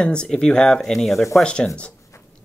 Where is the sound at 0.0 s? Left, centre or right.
Centre.